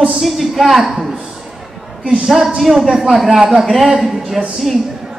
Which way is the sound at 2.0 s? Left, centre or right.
Right.